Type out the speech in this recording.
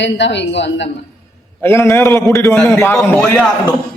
தான் இங்க வந்தோம். ஐயனை நேரில் கூட்டிட்டு வந்து இங்க பார்க்கணும். போயே ஆகணும்.